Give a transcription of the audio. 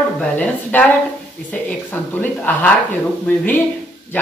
Balance diet, इसे एक संतुलित आहार के रूप में भी।